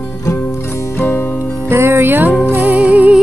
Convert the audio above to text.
Fair young.